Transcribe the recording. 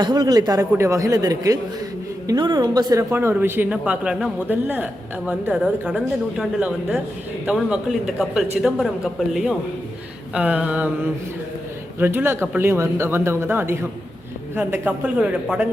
தகவல்களை தரக்கூடிய வகையில் இது இருக்குது. இன்னொரு ரொம்ப சிறப்பான ஒரு விஷயம் என்ன பார்க்கலான்னா, முதல்ல வந்து அதாவது கடந்த நூற்றாண்டில் வந்த தமிழ் மக்கள் இந்த கப்பல் சிதம்பரம் கப்பல்லையும் ரஜுலா கப்பல்லையும் வந்தவங்க தான் அதிகம். அந்த கப்பல்களோட படங்கள்.